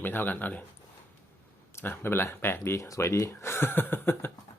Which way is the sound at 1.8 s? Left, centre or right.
Left.